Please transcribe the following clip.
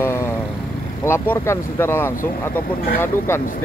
melaporkan secara langsung ataupun mengadukan.